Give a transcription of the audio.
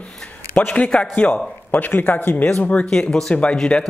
Pode clicar aqui, ó. Pode clicar aqui mesmo porque você vai direto.